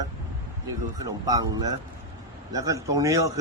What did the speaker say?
นี่คือขนมปังนะ แล้วก็ตรงนี้ก็คือ